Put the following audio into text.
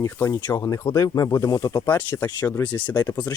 Ніхто нічого не ходив. Ми будемо тут перші, так що, друзі, сідайте позручніше.